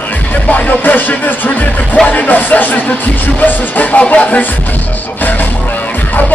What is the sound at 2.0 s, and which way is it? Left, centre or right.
Music, left.